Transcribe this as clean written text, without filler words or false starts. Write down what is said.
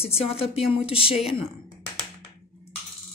Precisa ser uma tampinha muito cheia, não.